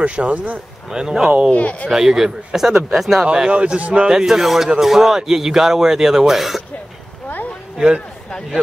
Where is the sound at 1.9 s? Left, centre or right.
Centre.